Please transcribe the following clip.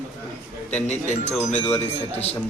त्यांनी त्यांच्या उमेदवारीसाठी 100.